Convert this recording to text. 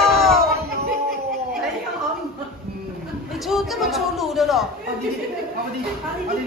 你这么粗鲁的咯！好弟弟，好弟弟，好弟。